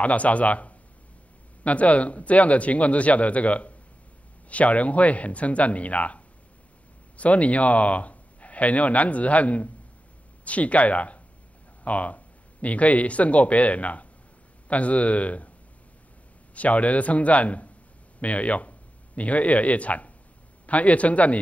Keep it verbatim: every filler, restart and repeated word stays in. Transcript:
打打杀杀。那这样这样的情况之下的这个小人会很称赞你啦，说你哦很有男子汉气概啦，哦，你可以胜过别人啦。但是小人的称赞没有用，你会越来越惨。他越称赞你。